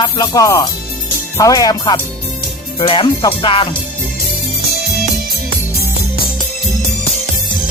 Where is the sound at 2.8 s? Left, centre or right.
Left.